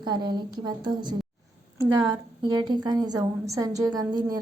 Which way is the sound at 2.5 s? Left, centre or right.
Centre.